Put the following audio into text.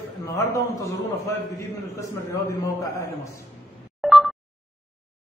النهارده، وانتظرونا في live جديد من القسم الرياضي لموقع أهل مصر.